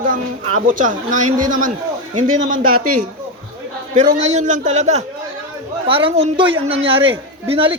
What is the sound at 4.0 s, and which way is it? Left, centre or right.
A man's voice, right.